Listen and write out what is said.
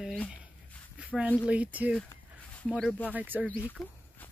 Friendly to motorbikes or vehicle.